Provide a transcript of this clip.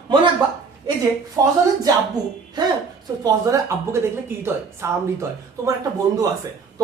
মনে রাখবা, এই যে ফজলের যে আব্বু, হ্যাঁ, তো ফজলের আব্বুকে দেখলে কি দিতে হয়? সালাম দিতে হয়। তোমার একটা বন্ধু আছে।